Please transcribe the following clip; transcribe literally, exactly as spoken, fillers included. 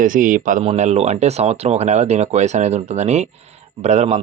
వచ్చేసి పదమూడు నెలలు, అంటే సంవత్సరం ఒక నెల దీని యొక్క వయసు అనేది ఉంటుందని బ్రదర్ మన.